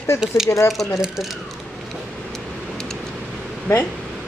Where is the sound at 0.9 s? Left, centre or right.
Centre.